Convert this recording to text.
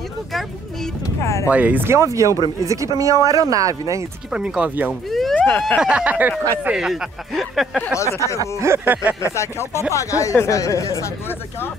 Que lugar bonito, cara. Olha, isso aqui é um avião pra mim. Isso aqui pra mim é uma aeronave, né? Isso aqui pra mim é um avião. Eu quase errei. Quase que errou. Isso aqui é um papagaio, isso aí. Essa coisa aqui é uma